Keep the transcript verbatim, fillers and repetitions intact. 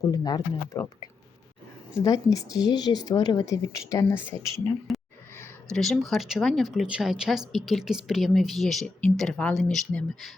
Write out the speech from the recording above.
кулінарної обробки. Здатність їжі створювати відчуття насичення. Режим харчування включає час і кількість прийомів їжі, інтервали між ними.